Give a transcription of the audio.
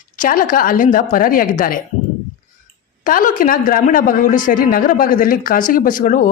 ಚಾಲಕ ಅಲ್ಲಿಂದ ಪರಾರಿಯಾಗಿದ್ದಾರೆ. ತಾಲೂಕಿನ ಗ್ರಾಮೀಣ ಭಾಗಗಳು ಸೇರಿ ನಗರ ಭಾಗದಲ್ಲಿ ಖಾಸಗಿ ಬಸ್ಸುಗಳು.